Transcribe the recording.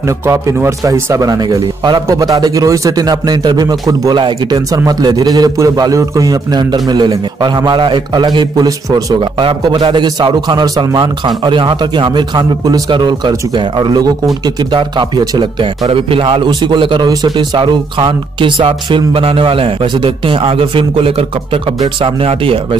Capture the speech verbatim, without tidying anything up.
अपने cop universe का हिस्सा बनाने के लिए। और आपको बता दें कि रोहित शेट्टी ने अपने इंटरव्यू में खुद बोला है कि टेंशन मत ले, धीरे धीरे पूरे बॉलीवुड को ही अपने अंडर में ले लेंगे और हमारा एक अलग ही पुलिस फोर्स होगा। और आपको बता दें कि शाहरुख खान और सलमान खान और यहाँ तक कि आमिर खान भी पुलिस का रोल कर चुके हैं और लोगों को उनके किरदार काफी अच्छे लगते हैं। और अभी फिलहाल उसी को लेकर रोहित शेट्टी शाहरुख खान के साथ फिल्म बनाने वाले हैं। वैसे देखते हैं आगे फिल्म को लेकर कब तक अपडेट सामने आती है। वैसे।